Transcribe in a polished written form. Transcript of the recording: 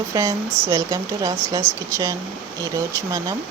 Friends, welcome to Rasla's kitchen. ఈరోజు మనం